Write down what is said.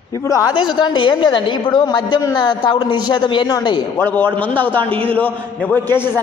ఇప్పుడు ఆదేశ ఉత్తర్వులు అంటే ఏం లేదండి. ఇప్పుడు మద్యం తాగుడు నిషేధం ఎన్నో ఉన్నాయి. వాడు మందు తాగుతాండు ఈదులో, నేను పోయి కేసెస్.